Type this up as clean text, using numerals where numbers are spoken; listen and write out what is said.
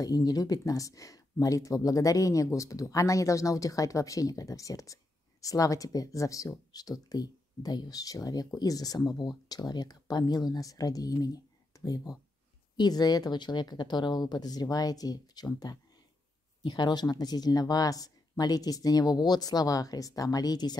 И не любит нас. Молитва благодарения Господу, она не должна утихать вообще никогда в сердце. Слава тебе за все, что ты даешь человеку и за самого человека. Помилуй нас ради имени Твоего. И за этого человека, которого вы подозреваете в чем-то нехорошем относительно вас, молитесь за него. Вот слова Христа. Молитесь.